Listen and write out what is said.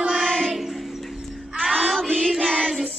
I'll be there.